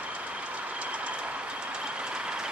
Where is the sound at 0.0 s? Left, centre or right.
Right.